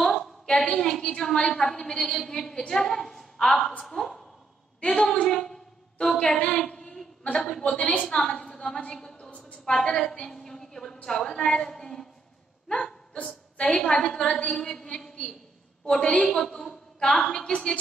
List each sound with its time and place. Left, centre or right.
0.6 s a woman's voice: centre
4.7 s a woman's voice: centre
6.7 s a sound: centre
7.3 s a woman's voice: centre
12.6 s hiccup: centre
13.6 s a woman's voice: centre
16.0 s a woman's voice: left
16.3 s a woman's voice: centre
17.2 s a woman's voice: left